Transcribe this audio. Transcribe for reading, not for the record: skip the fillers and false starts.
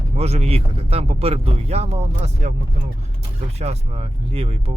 Можемо їхати. Там попереду яма у нас, я вмикнув завчасно лівий.